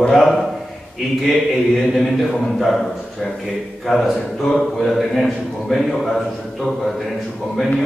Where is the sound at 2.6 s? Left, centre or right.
Centre.